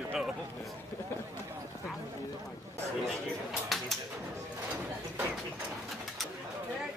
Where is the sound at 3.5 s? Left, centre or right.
Centre.